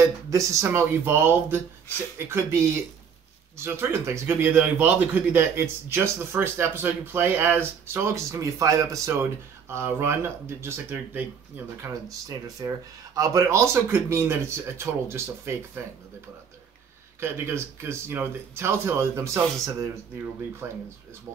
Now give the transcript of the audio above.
This is somehow evolved. It could be so three different things. It could be that it evolved. It could be that it's just the first episode you play as Starlord, because it's going to be a 5-episode run, just like they're kind of standard fare. But it also could mean that it's a total just a fake thing that they put out there. Okay, because you know, Telltale themselves have said that they will be playing as